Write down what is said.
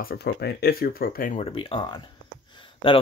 Off of propane if your propane were to be on. That'll